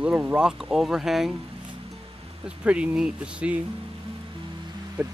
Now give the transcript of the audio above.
Little rock overhang. It's pretty neat to see. But